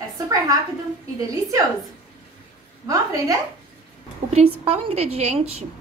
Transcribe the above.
É super rápido e delicioso. Vamos aprender? O principal ingrediente